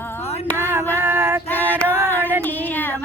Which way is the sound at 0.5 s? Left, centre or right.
Right.